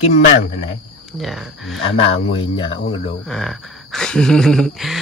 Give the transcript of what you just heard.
Kim Mang này. Dạ. Ama ngồi nhà uống đồ. À.